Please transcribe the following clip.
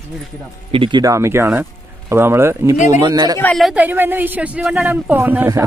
ഇടുക്കി ഡാമിക്കാണ്. അപ്പൊ നമ്മള് ഇനി പോകുമ്പോ നേരെ വല്ലതും തരുമെന്ന് വിശ്വസിച്ചുകൊണ്ടാണ് പോകുന്നത്.